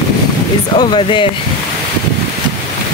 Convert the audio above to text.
Is over there.